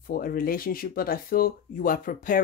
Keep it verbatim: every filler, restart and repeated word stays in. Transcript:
for a relationship, but I feel you are preparing.